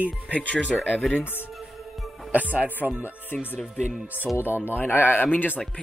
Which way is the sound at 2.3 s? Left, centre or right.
Right.